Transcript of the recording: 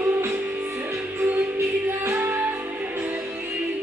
Semput bidadari.